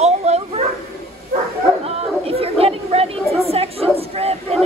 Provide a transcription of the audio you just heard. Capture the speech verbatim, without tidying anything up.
All over. Um, if you're getting ready to section strip and